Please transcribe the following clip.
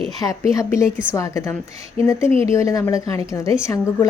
Happy ഹബിലേക്ക് സ്വാഗതം. ഇന്നത്തെ വീഡിയോയിൽ നമ്മൾ കാണിക്കുന്നത് ശംഖുകുളം.